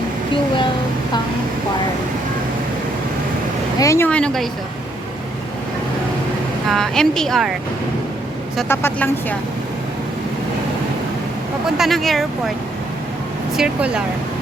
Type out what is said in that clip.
Fuel Tank Farm. Ayan yung ano guys, oh. MTR. So tapat lang siya. Papunta ng airport. Circular.